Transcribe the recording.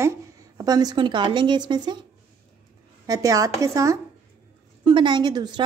अब हम इसको निकाल लेंगे इसमें से एहतियात के साथ। हम बनाएंगे दूसरा।